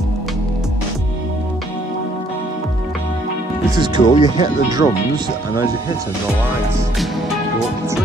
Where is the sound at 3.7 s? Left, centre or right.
Centre.